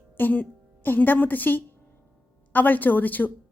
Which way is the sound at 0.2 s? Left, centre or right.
Left.